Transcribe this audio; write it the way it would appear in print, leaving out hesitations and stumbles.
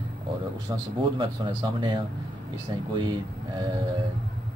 اور اس نا ثبوت میں تساں نے سامنے آں، اس نے کوئی۔